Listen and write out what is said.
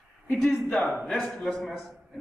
It is the restlessness.